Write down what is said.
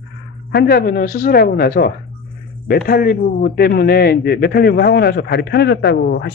환자분은 수술하고 나서 메탈리브 때문에 이제 메탈리브 하고 나서 발이 편해졌다고.